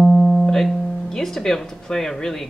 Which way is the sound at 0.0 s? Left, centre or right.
Centre.